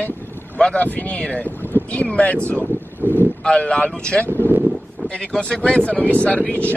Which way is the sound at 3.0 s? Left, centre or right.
Right.